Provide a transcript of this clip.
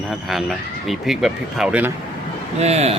น่าทานไหมมีพริกแบบพริกเผาด้วยนะ เนี่ย